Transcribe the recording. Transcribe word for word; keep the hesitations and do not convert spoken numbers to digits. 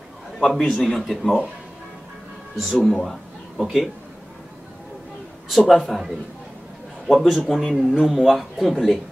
W ap bezwen yon tèt mò, zo mò a, ok. Sa w pral fè avè l? W ap bezwen konnen non mò a konplè.